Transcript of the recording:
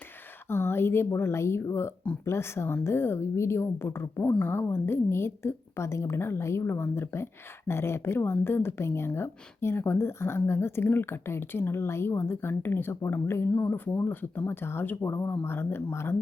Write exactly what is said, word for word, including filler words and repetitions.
இதே போல் live plus வந்து வீடியோவும் போட்டிருப்போம். நான் வந்து நேற்று பார்த்திங்க அப்படின்னா லைவில் வந்திருப்பேன். நிறையா பேர் வந்துருந்துப்பீங்க அங்கே. எனக்கு வந்து அங்கங்கே சிக்னல் கட் ஆகிடுச்சு. என்னால் லைவ் வந்து கண்டினியூஸாக போட முடியல. இன்னொன்று ஃபோனில் சுத்தமாக சார்ஜ் போடவும் நான் மறந்து மறந்து.